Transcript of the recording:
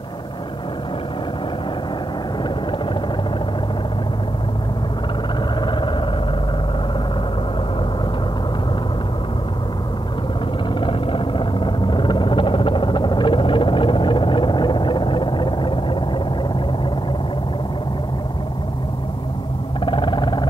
(no speech)